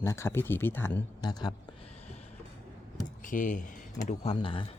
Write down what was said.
นะครับ พิถีพิถันนะครับ โอเค มาดูความหนา